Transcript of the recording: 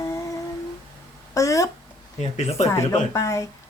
ปึ๊บ เนี่ยปิดแล้วเปิด ใส่ ปิดแล้วเปิด ลงไป